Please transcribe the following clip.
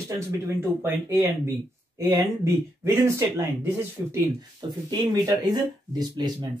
Distance between two point A and B within straight line, this is 15. So 15 meter is displacement.